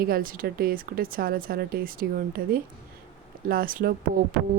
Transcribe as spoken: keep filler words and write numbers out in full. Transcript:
కలిసేటట్టు చేసుకుంటే చాలా చాలా టేస్టీగా ఉంటుంది. లాస్ట్లో పోపు.